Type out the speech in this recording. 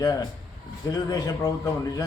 తెలుగుదేశం ప్రభుత్వం నిజంగా.